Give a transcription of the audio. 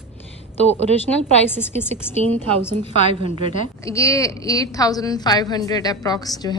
तो original price इसकी 16,500 है। ये 8,500 अप्रॉक्स जो है।